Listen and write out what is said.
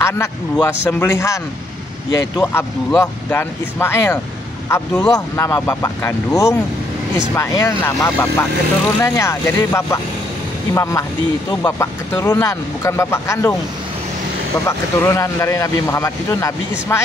Anak dua sembelihan, yaitu Abdullah dan Ismail. Abdullah nama bapak kandung, Ismail nama bapak keturunannya. Jadi bapak Imam Mahdi itu bapak keturunan, bukan bapak kandung. Bapak keturunan dari Nabi Muhammad itu Nabi Ismail.